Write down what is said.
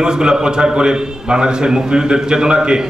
নিউজগুলো প্রচার করে বাংলাদেশের মুক্তিযুদ্ধের চেতনাকে।